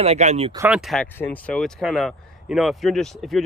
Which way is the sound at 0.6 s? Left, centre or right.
Centre.